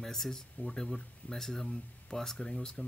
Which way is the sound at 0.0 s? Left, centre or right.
Centre.